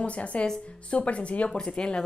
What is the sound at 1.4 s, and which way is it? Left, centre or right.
Speech, centre.